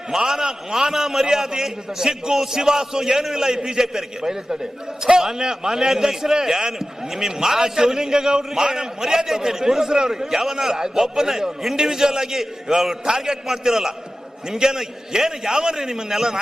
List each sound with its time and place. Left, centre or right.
0.1 s a man's voice: centre